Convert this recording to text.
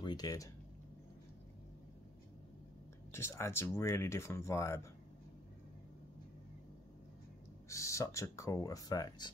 We did. Just adds a really different vibe. Such a cool effect.